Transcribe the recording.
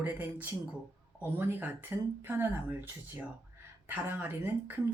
오래된 친구, 어머니 같은 편안함을 주지요. 달항아리는 큰.